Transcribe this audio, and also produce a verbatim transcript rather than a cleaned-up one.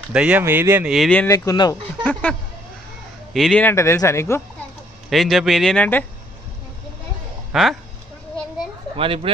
దయ్యం, alien, alien లెక్క ఉన్నావు. ఏలియన్ అంటే తెలుసా నీకు? ఏం చెప్పు ఏలియన్ అంటే? ఆ? మరి ఇప్పుడు.